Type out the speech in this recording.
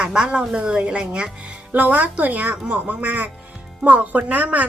บ้านเราเลยอะไรเงี้ย เราว่าตัวเนี้ยเหมาะมากๆ เหมาะคนหน้ามัน